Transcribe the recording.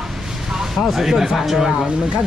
它是正常的啦，你们看。